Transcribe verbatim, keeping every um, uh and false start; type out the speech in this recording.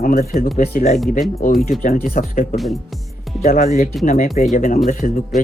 আমাদের ফেসবুক পেজটি লাইক দিবেন ও ইউটিউব চ্যানেলটি সাবস্ক্রাইব করবেন। জালাল ইলেকট্রিক নামে পেয়ে যাবেন আমাদের ফেসবুক পেজ।